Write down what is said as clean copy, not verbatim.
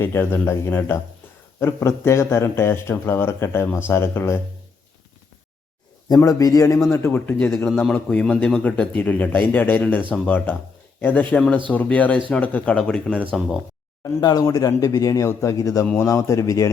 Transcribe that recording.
ആയിട്ടാണ് ഇത് ഉണ്ടാക്കിക്കുന്നത് കേട്ടോ. ഒരു പ്രത്യേക തരം ടേസ്റ്റും ഫ്ലേവറൊക്കെ ഇട്ട മസാലക്കുള്ള. നമ്മൾ ബിരിയാണി വന്നിട്ട് വിട്ടും ചെയ്തിരിക്കണം. നമ്മൾ കുഴിമന്തിമൊക്കെ ഇട്ട് എത്തിയിട്ടില്ല കേട്ടോ. അതിന്റെ ഇടയിലുണ്ടൊരു സംഭവം കേട്ടോ. ഏകദേശം നമ്മൾ സുർബിയ റൈസിനോടൊക്കെ കടപിടിക്കുന്ന ഒരു സംഭവം. രണ്ടാളും കൂടി രണ്ട് ബിരിയാണി ഔത്താക്കിയിട്ട് മൂന്നാമത്തെ ഒരു ബിരിയാണി.